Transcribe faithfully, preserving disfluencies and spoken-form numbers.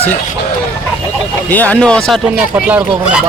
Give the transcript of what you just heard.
ఏ అన్ని ఒకసారి ఉన్నాయి, కొట్లాడుకోకుండా.